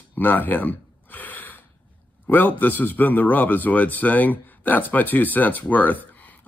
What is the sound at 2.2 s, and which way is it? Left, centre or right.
Speech, left.